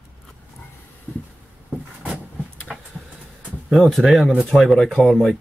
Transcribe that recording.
Now today I'm going to tie what I call my